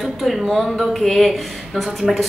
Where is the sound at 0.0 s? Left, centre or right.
Centre.